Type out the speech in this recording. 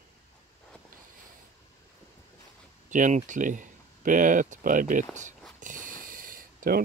Gently, bit by bit. Don't